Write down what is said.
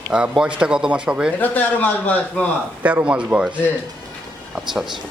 বয়সটা কত মাস হবে? এটা 13 মাস বয়স মামা। 13 মাস বয়স। জি। আচ্ছা আচ্ছা।